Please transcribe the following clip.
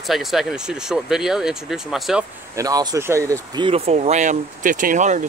Take a second to shoot a short video introducing myself and also show you this beautiful Ram 1500.